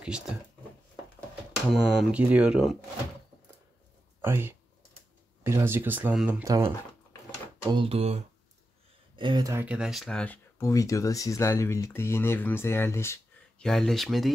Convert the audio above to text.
İşte. Tamam, giriyorum. Ay, birazcık ıslandım. Tamam. Oldu. Evet arkadaşlar, bu videoda sizlerle birlikte yeni evimize yerleşme değil.